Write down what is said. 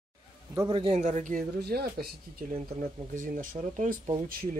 Добрый день, дорогие друзья, посетители интернет-магазина Sharatoys. Получили